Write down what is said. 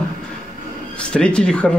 Встретили хорошо.